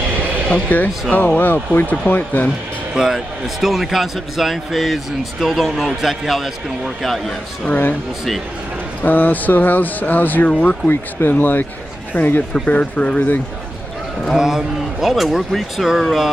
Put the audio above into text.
Okay. So, oh wow, point to point then. But it's still in the concept design phase and still don't know exactly how that's going to work out yet. So right. We'll see. So how's your work week's been like? Trying to get prepared for everything. Well, my work weeks are.